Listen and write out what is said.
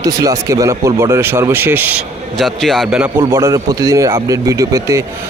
তো ছিল আজকে বেনাপোল বর্ডারের সর্বশেষ যাত্রী। আর বেনাপোল বর্ডারের প্রতিদিনের আপডেট ভিডিও পেতে